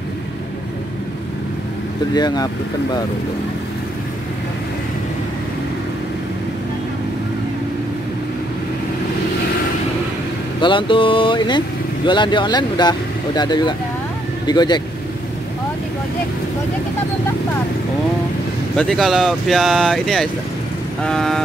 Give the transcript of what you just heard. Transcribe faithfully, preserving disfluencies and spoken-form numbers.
Itu dia ngupload kan baru tuh. Kalau untuk ini jualan di online udah udah ada juga. Ada. Di Gojek. Oh, di Gojek. Gojek kita belum daftar. Oh, berarti kalau via ini ya, uh,